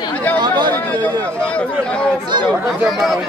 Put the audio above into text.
Habari.